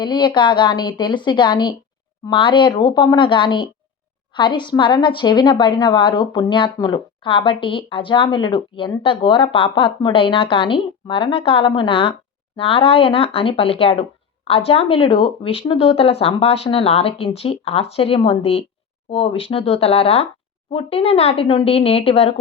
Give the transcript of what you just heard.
తెలియక గాని తెలిసి గాని మారే రూపమున గాని హరిస్మరణ చెవినబడిన వారు పుణ్యాత్ములు. కాబట్టి అజామిళుడు ఎంత ఘోర పాపాత్ముడైనా కానీ మరణకాలమున నారాయణ అని పలికాడు. అజామిళుడు విష్ణుదూతల సంభాషణలు ఆలకించి ఆశ్చర్యమొంది, ఓ విష్ణుదూతలారా, పుట్టిన నాటి నుండి నేటి వరకు.